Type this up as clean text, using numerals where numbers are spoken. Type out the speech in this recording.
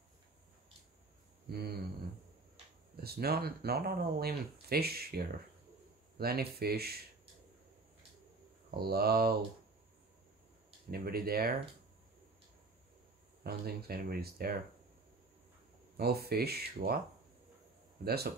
There's not at all even fish here. Is there any fish? Hello? Anybody there? I don't think anybody's there. No fish? What? There's a